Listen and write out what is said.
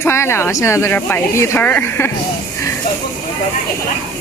穿的，现在在这摆地摊儿。